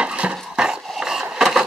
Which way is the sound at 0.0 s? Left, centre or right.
Centre.